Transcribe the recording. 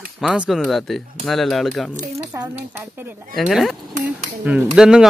Mask ഒന്ന് താത്ത്, എന്നാലല്ലേ ആള് കാണുള്ളൂ. എങ്ങനെ? ഇതൊന്നും.